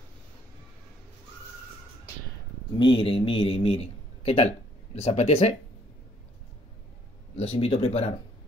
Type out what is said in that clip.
Miren, miren, miren. ¿Qué tal? ¿Les apetece? Los invito a preparar.